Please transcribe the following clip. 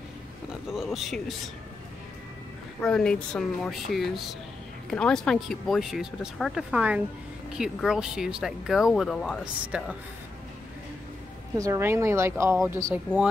I love the little shoes. Rowan needs some more shoes. You can always find cute boy shoes, but it's hard to find cute girl shoes that go with a lot of stuff. Because they're mainly like all just like one.